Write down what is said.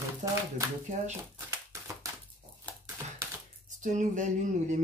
Retard, de blocage. Cette nouvelle lune où les